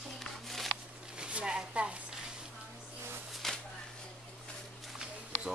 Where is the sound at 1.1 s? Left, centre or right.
Centre.